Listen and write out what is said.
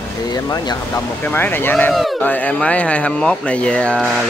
Thì em mới nhận hợp đồng một cái máy này nha anh em. Rồi em máy 221 này về.